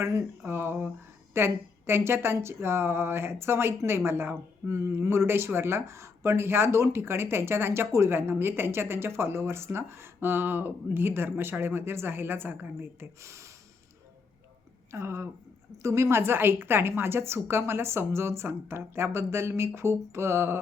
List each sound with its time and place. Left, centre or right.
0.0 s speech: right
13.2 s a sound: right
14.9 s speech: right